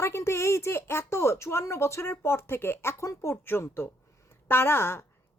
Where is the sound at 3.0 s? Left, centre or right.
Left.